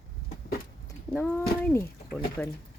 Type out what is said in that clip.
จักหน้อยนี่ขนเพิ่น